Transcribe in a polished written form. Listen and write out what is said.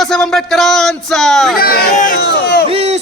बाबासाहेब आंबेडकरांचा.